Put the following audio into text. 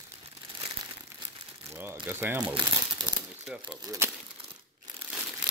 Well, I guess I am opening it. It's opening itself up, really.